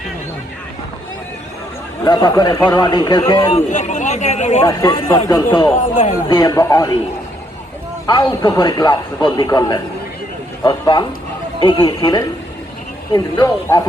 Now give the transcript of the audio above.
লম্বা করে ফরওয়ার্ডিং খেলছেন, শেষ পর্যন্ত জিএম অনি আলতো করে গ্লাভস বন্দি করলেন। ওসমান এগিয়েছিলেন, কিন্তু নো।